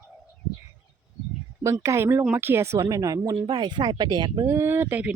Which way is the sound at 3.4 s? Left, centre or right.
Right.